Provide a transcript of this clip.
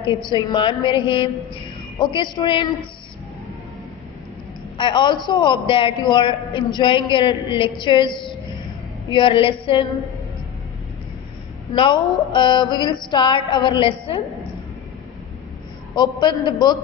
के हिफ्ज़ ईमान में रहें। Okay students, I also hope that you are enjoying your lectures, your lesson. Now we will start our lesson. Open the book.